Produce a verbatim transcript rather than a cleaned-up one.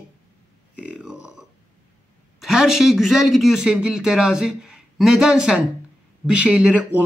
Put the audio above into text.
Her şey güzel gidiyor sevgili terazi. Neden sen bir şeyleri